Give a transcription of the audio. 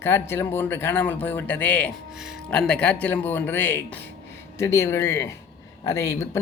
காற்சிலம்பு ஒன்று காணாமல் போய்விட்டதே. அந்த காற்சிலம்பு ஒன்று திருடியவர்கள் அதை விற்பனை.